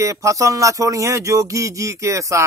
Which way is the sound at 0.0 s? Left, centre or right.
Right.